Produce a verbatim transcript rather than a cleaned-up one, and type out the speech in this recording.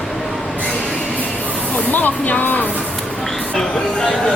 엄마가 그냥.